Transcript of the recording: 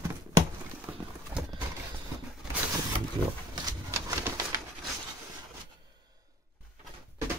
There we go.